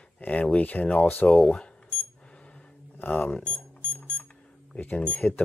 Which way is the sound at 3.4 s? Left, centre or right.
Left.